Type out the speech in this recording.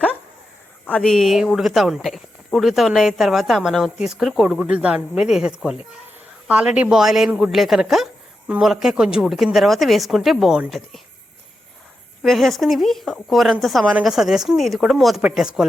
అది ఉడుకుతూ ఉంటాయి. ఉడుకుతూ ఉన్న తర్వాత మనం తీసుకుని కోడిగుడ్లు దాని మీద వేసేసుకోవాలి. ఆల్రెడీ బాయిల్ అయిన గుడ్లే కనుక ములక్కాయ కొంచెం ఉడికిన తర్వాత వేసుకుంటే బాగుంటుంది. వేసేసుకుని ఇవి కూర అంతా సమానంగా సదిరేసుకుని ఇది కూడా మూత పెట్టేసుకోవాలి.